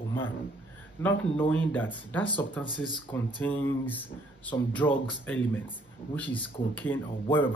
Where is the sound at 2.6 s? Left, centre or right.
Centre.